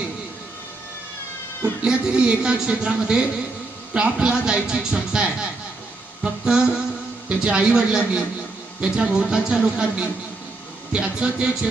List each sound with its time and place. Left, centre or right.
1.9 s speech: centre